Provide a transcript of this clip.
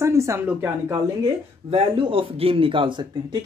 आसानी से हम लोग क्या निकाल लेंगे, value of game निकाल सकते हैं, ठीक।